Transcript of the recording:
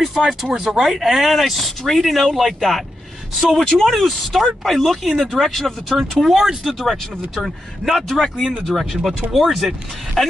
45 towards the right, and I straighten out like that. So what you want to do is start by looking in the direction of the turn, towards the direction of the turn, not directly in the direction, but towards it. And